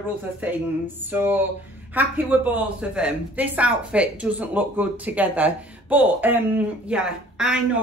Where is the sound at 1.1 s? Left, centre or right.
Centre.